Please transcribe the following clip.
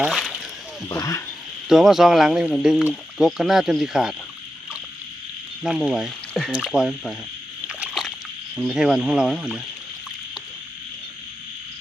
บ้า ตัวมาสองหลังเลยพี่น้องดึงกกกันหน้าจนสิขาด น้ำไม่ไหวต้องปล่อยมันไปครับ มันไม่ใช่วันของเรานะวันนี้